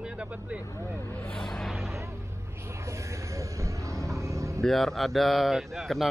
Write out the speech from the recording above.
Biar ada kenangan.